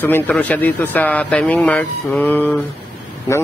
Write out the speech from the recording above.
Sumintro siya dito sa timing mark ng